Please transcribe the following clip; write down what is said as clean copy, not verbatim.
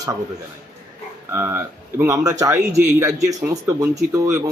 স্বাগত জানাই এবং আমরা চাই যে এই রাজ্যের সমস্ত বঞ্চিত এবং